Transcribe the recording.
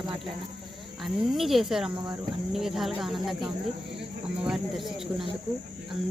మాట్లాడినా అన్నీ చేశారు అమ్మవారు. అన్ని విధాలుగా ఆనందంగా ఉంది అమ్మవారిని దర్శించుకున్నందుకు.